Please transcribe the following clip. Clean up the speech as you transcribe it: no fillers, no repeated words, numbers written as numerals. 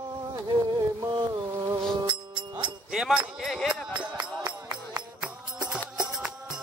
हे माँ। हेमा हे।